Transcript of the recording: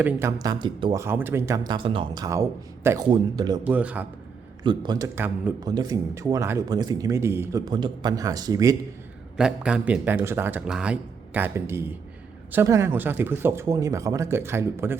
เป็นกรรมตามติดตัวเขา มันจะเป็นกรรมตามสนองเขา แต่คุณ The Lover ครับ หลุดพ้นจากกรรม หลุดพ้นจากสิ่งชั่วร้าย หลุดพ้นจากสิ่งที่ไม่ดี หลุดพ้นจากปัญหาชีวิต และการเปลี่ยนแปลงดวงชะตาจากร้ายกลายเป็นดี ฉะนั้นพลังงานของชาวราศีพฤษภช่วงนี้หมายความว่าถ้าเกิดใครหลุดพ้นจาก